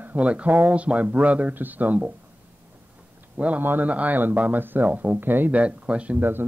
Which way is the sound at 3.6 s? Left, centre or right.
Right.